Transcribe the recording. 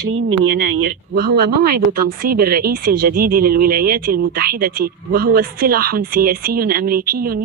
من يناير، وهو موعد تنصيب الرئيس الجديد للولايات المتحدة، وهو اصطلاح سياسي أمريكي.